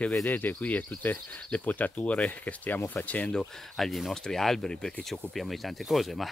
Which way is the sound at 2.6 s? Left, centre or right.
Left.